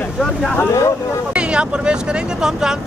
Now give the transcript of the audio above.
यहाँ प्रवेश करेंगे तो हम जानते।